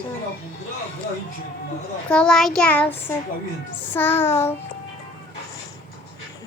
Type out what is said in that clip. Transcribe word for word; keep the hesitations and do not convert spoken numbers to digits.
Kolay gelsin. Sağ ol.